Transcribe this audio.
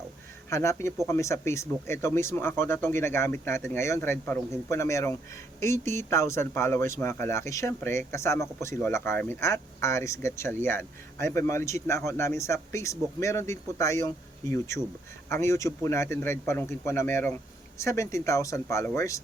Hanapin niyo po kami sa Facebook. Ito mismo account na itong ginagamit natin ngayon, Red Parunquin po, na merong 80,000 followers, mga kalaki. Siyempre, kasama ko po si Lola Carmen at Aris Gatchalian. Ayun po yung mga legit na account namin sa Facebook. Meron din po tayong YouTube. Ang YouTube po natin, Red Parunquin po, na merong 17,000 followers.